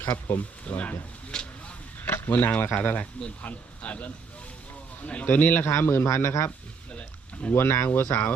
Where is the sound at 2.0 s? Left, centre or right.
Left.